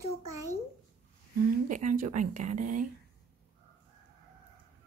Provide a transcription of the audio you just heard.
Chụp ảnh. Ừ, mẹ đang chụp ảnh cá đây.